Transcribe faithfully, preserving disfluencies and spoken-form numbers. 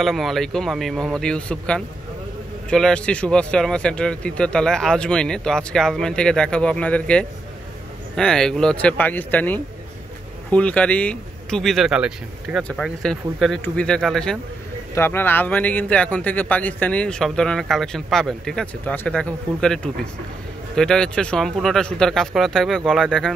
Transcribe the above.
আসসালামু আলাইকুম, আমি মোহাম্মদ ইউসুফ খান চলে আসছি সুভাষ শর্মা সেন্টারের তৃতীয় তলায় আজমাইনে। তো আজকে আজমাইন থেকে দেখাবো আপনাদেরকে, হ্যাঁ, এগুলো হচ্ছে পাকিস্তানি ফুলকারি টু পিসের কালেকশন, ঠিক আছে? পাকিস্তানি ফুলকারি টু পিসের কালেকশন। তো আপনার আজমাইনে কিন্তু এখন থেকে পাকিস্তানি সব ধরনের কালেকশন পাবেন, ঠিক আছে? তো আজকে দেখাবো ফুলকারি টু পিস। তো এটা হচ্ছে সম্পূর্ণটা সুতার কাজ করা থাকবে, গলায় দেখেন।